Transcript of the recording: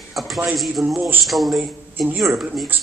Applies even more strongly in Europe. Let me